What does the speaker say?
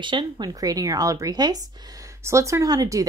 When creating your alebrijes. So let's learn how to do